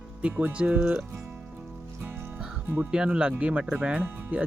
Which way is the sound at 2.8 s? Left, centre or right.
Centre.